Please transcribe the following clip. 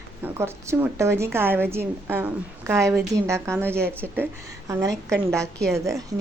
കുറച്ച് മുട്ട ബജിയും കായ ബജി ഉണ്ടാക്കാമെന്ന് വിചാരിച്ചിട്ട് അങ്ങനെയൊക്കെ ഉണ്ടാക്കിയത്. ഇനി.